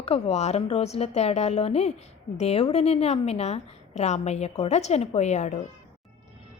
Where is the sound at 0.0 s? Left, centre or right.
Left.